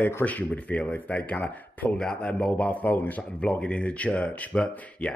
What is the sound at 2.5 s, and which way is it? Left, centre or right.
Speech, left.